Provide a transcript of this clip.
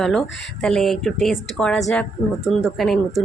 চলো তাহলে একটু টেস্ট করা যাক নতুন দোকানে নতুন।